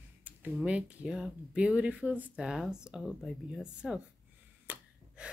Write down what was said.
to make your beautiful styles all by yourself.